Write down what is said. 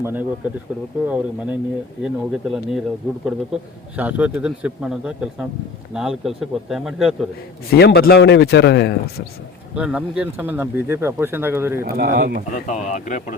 ಮನೆಗೆ ಕಟ್ಟಿಸ್ಕೊಡ್ಬೇಕು. ಅವ್ರಿಗೆ ಮನೆ ನೀರು ಏನು ಹೋಗೈತಲ್ಲ ನೀರು, ದುಡ್ಡು ಕೊಡಬೇಕು. ಶಾಶ್ವತ ಇದನ್ನು ಶಿಫ್ಟ್ ಮಾಡೋಂಥ ಕೆಲಸ, ನಾಲ್ಕು ಕೆಲಸಕ್ಕೆ ಒತ್ತಾಯ ಮಾಡಿ ಹೇಳ್ತೀವಿ ರೀ. ಸಿಎಂ ಬದಲಾವಣೆ ವಿಚಾರ ಸರ್? ಅಲ್ಲ, ನಮ್ಗೇನು ಸಂಬಂಧ? ನಮ್ಮ ಬಿಜೆಪಿ ಅಪೋಸಿಷನ್ ಆಗೋದು ರೀ ನಮ್ಮ. ಅದ ತಾವು ಆಗ್ರಹ.